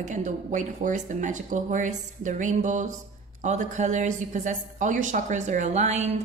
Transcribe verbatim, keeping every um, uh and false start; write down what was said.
Again, the white horse, the magical horse, the rainbows, all the colors you possess, all your chakras are aligned.